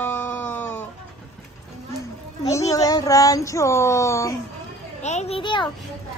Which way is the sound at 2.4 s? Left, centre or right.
Centre.